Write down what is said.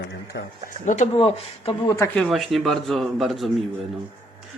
Tak. No to było takie właśnie bardzo, bardzo miłe. No.